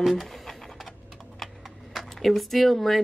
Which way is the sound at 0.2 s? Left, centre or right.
Centre.